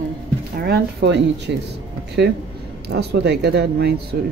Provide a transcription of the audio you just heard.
Around 4 inches. Okay, that's what I gathered mine to.